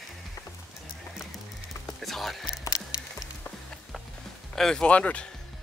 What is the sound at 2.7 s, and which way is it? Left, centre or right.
Music, left.